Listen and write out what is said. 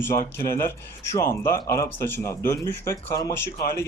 Müzakereler şu anda Arap saçına dönmüş ve karmaşık hale.